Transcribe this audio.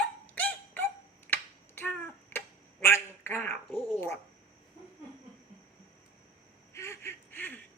มันข้า